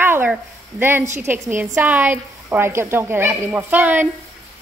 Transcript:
Then she takes me inside, or I don't get to have any more fun.